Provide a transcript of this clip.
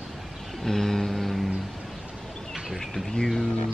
And there's the view.